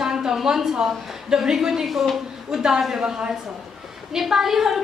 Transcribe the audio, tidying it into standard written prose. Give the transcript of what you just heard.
शान्त मन छ र भृकुटीको उदार व्यवहार छ। नेपालीहरू।